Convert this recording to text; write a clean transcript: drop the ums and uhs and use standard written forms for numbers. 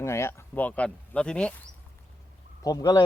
ไงอะบอกก่อน แล้วทีนี้ ผมก็เลย